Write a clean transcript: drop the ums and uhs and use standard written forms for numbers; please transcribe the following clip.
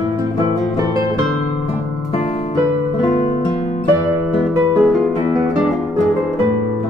(no speech)